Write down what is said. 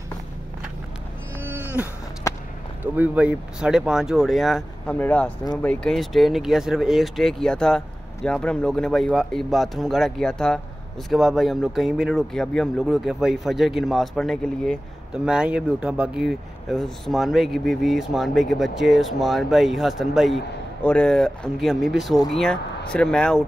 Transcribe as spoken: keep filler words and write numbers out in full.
तो भी भाई साढ़े पाँच हो रहे हैं। हमने रास्ते में भाई कहीं स्टे नहीं किया, सिर्फ एक स्टे किया था जहाँ पर हम लोगों ने भाई बाथरूम वगैरह किया था। उसके बाद भाई हम लोग कहीं भी नहीं रुके। अभी हम लोग रुके भाई फजर की नमाज़ पढ़ने के लिए। तो मैं ये भी उठा, बाकी उस्मान भाई की बीवी, उस्मान भाई के बच्चे, उस्मान भाई, हसन भाई और उनकी अम्मी भी सो गई हैं, सिर्फ मैं।